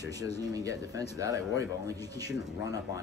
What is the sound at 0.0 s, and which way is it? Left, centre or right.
Speech, centre.